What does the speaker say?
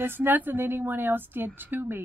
It's nothing anyone else did to me.